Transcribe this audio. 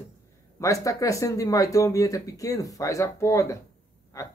Mas está crescendo demais, teu ambiente é pequeno, faz a poda.